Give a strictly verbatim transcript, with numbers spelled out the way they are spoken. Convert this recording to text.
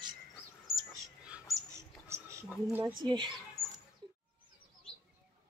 घूमना चाहिए।